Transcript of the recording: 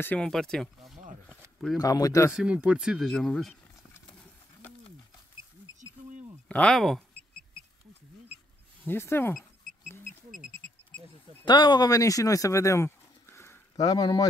Găsim, împărțim. Păi că am uitat. Găsim împărțit deja, nu vezi? Hai, mă. Este, mă. Da, mă, că venim și noi să vedem. Da, mă, nu mai.